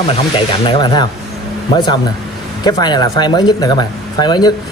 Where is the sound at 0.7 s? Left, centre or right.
Centre.